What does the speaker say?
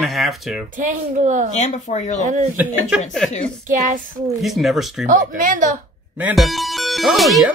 Have to. Tangela. And before your little entrance, too. Ghastly. He's never screamed like that. Manda. Manda. Oh, yeah.